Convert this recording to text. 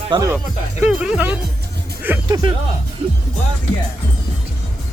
தாண்டி வா. போகாதீங்க.